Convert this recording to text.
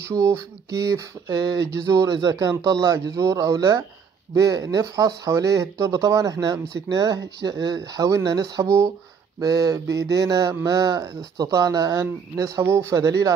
نشوف كيف الجذور إذا كان طلع جذور أو لا. بنفحص حواليه التربة. طبعا إحنا مسكناه، حاولنا نسحبه بإيدينا ما استطعنا أن نسحبه، فدليل.